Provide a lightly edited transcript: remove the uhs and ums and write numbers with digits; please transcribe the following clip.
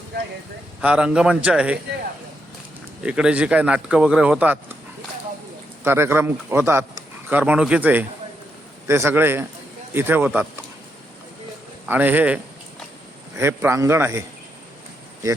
हा रंगमंच आहे. इकडे जी काय नाटकं वगैरे होतात, कार्यक्रम होतात करमणुकीचे, ते सगळे इथे होतात. आणि हे हे प्रांगण आहे.